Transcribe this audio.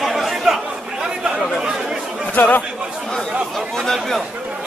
حجرة.